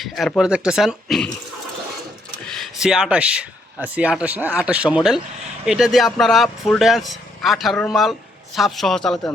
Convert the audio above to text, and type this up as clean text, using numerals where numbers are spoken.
এরপরে দেখতেছেন C28, C28 না 2800 মডেল। এটা দিয়ে আপনারা ফুল ড্যান্স 18-র মাল সাপ সহ চালাতেন।